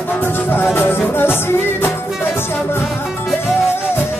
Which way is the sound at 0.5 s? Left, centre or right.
Left.